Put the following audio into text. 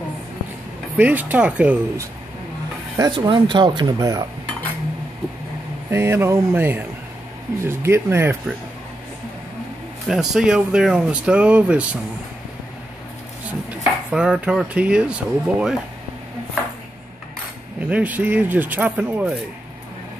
Fish tacos. That's what I'm talking about. And oh man, he's just getting after it. Now see over there on the stove is some fire tortillas. Oh boy. And there she is just chopping away.